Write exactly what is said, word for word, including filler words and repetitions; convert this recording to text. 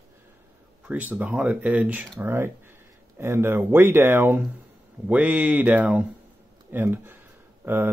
Priest of the Haunted Edge, all right. And uh, way down, way down, and uh,